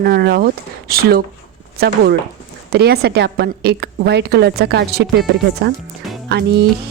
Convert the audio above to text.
बनवणार आहोत श्लोकचा बोर्ड. तर यासाठी आपण एक व्हाईट कलरचा card sheet paper घ्यायचा आणि.